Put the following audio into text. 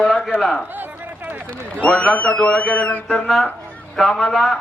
डोळा केला. वडिलांचा डोळा केल्यानंतर ना कामाला.